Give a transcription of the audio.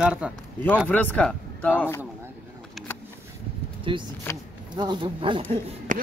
Karta. Yok, vırızka. Tamam. Tamam o zaman, haydi ben aldım. Tüh sikim. Ne oldu böyle?